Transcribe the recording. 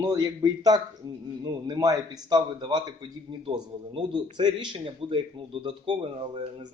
Якби і так, ну, немає підстави давати подібні дозволи. Ну, це рішення буде як, ну, додаткове, але не знаю.